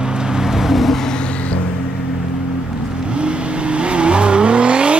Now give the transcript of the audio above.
(no speech)